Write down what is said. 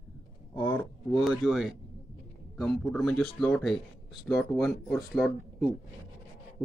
और वह जो है कंप्यूटर में जो स्लॉट है, स्लॉट 1 और स्लॉट 2।